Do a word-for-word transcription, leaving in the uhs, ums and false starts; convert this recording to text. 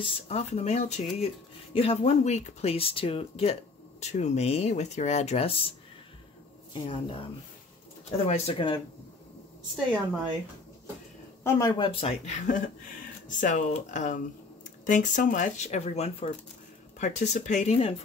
Off in the mail to you. You, you have one week, please, to get to me with your address, and um, otherwise they're gonna stay on my on my website. So um, thanks so much, everyone, for participating and